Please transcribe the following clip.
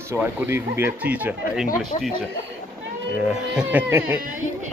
So I could even be a teacher, an English teacher. Yeah.